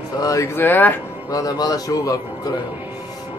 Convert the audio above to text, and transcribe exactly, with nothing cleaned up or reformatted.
さあ行くぜ。まだまだ勝負はここからよ。